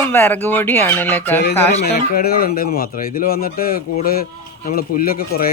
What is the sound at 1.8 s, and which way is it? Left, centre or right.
Speech, left.